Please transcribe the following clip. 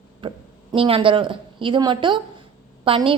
நீங்கள் அந்த இது மட்டும் பண்ணி.